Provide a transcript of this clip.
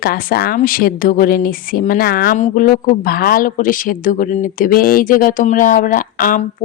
কাঁচা আম সেদ্ধ করে নিচ্ছি। মানে আমগুলো খুব ভালো করে সেদ্ধ করে নিতে হবে। এই জায়গায় তোমরা আবার আম।